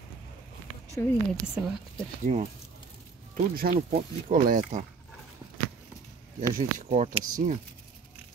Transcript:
Deixa eu ver desse lado, peraí. Ó. Tudo já no ponto de coleta, ó. E a gente corta assim, ó.